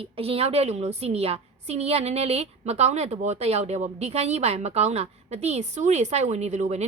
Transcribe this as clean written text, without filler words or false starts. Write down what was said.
အရင်ရောက်တဲ့လူမလို့ senior senior နည်းနည်းလေးမကောင်းတဲ့သဘောတက်ရောက်တယ်ပေါ့။ဒီခန်းကြီးပိုင်မကောင်းတာမသိရင်စူးတွေစိုက်ဝင်နေသလိုပဲ။